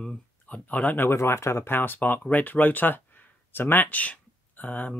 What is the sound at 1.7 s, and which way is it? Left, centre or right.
Speech, left.